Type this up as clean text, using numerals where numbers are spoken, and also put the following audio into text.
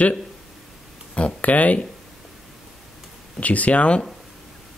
Ok, ci siamo.